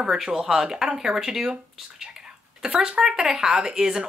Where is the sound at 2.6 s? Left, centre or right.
Right.